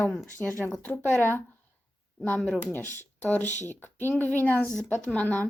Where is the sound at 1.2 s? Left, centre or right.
Left.